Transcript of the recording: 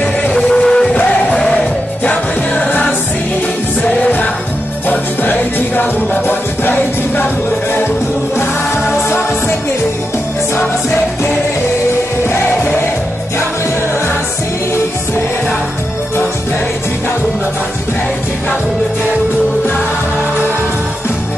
Que amanhã assim será. Bote fé e diga Lula, bote fé e diga Lula, eu quero Lula. É só você querer, é só você querer. Que amanhã assim será. Bote fé e diga Lula, bote fé e diga Lula, eu quero Lula.